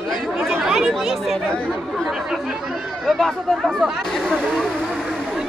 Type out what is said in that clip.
নিজের বাড়িতে।